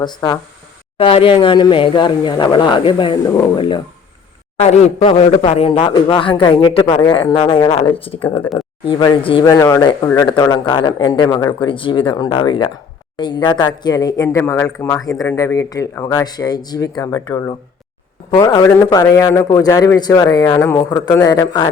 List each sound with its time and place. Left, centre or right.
0.0 s speech: centre